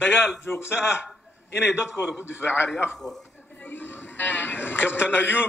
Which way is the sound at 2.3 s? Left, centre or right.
Left.